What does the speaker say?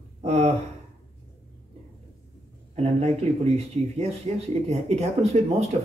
An unlikely police chief. Yes, yes, it happens with most of